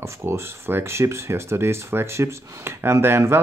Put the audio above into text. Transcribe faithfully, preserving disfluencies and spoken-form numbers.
Of course, flagships, yesterday's flagships. And then.